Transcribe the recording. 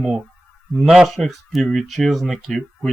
Наших співвітчизників у